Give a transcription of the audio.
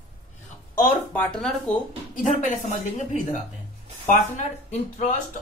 और पार्टनर को इधर पहले समझ लेंगे, फिर इधर आते हैं। Partner interest.